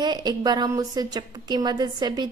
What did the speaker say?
एक बार हम उसे चप्पू की मदद से भी।